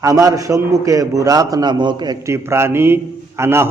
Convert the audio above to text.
আমার সম্মুখে বুরাক নামক একটি প্রাণী আনা।